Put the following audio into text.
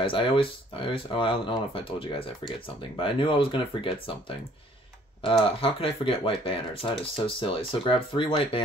I don't know if I told you guys I forget something, but I knew I was going to forget something. How could I forget white banners? That is so silly. So grab 3 white banners.